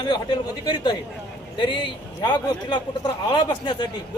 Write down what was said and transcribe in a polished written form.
हॉटेलमध्ये करीत आहे. तरी ह्या गोष्टीला कुठं आळा बसण्यासाठी.